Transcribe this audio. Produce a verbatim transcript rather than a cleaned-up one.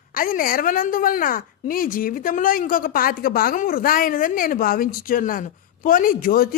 అది నేర్వనందువలన నీ జీవితంలో ఇంకొక పాతిక భాగం వృధా అయినదని నేను భావించుచున్నాను. పోనీ జ్యోతి.